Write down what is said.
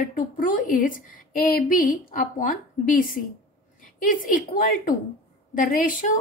To prove is AB upon BC is equal to the ratio.